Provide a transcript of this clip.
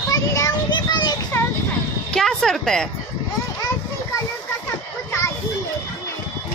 क्या शर्त है? ऐसे कलर का सब कुछ आज ही लेती।